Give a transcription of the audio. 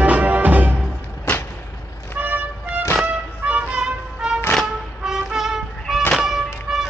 (no speech)